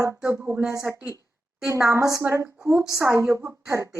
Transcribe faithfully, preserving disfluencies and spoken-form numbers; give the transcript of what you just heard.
भोगण्यासाठी ते नामस्मरण खूप सहाय्यभूत ठरते.